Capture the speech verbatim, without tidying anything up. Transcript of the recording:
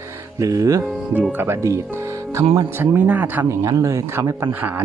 หรืออยู่กับอดีตทำไมฉันไม่น่าทำอย่างนั้นเลยทำให้ปัญหา